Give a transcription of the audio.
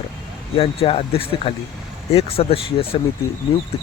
यांच्या अध्यक्षतेखाली एक सदस्यीय समिती नियुक्त.